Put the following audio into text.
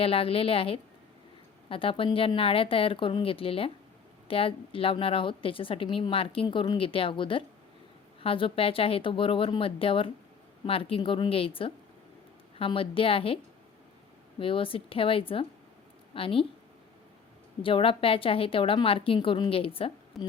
लागलेल्या आहेत. आता आपण ज्या नाळ्या तयार करून घेतलेल्या त्या लावणार आहोत. त्याच्यासाठी मी मार्किंग करून घेते अगोदर. हा जो पॅच आहे तो बरोबर मध्यावर मार्किंग करून घ्यायचं. हा मध्य आहे, व्यवस्थित ठेवायचं आणि जेवढा पॅच आहे तेवढा मार्किंग करून घ्यायचा.